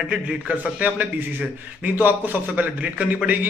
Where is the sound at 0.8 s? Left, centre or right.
Right.